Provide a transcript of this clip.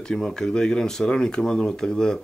Когда играем с равными командами, тогда.